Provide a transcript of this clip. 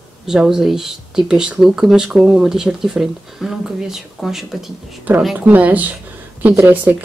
Já usei isto, tipo este look, mas com uma t-shirt diferente. Nunca vi com as sapatilhas. Pronto, mas o que interessa é que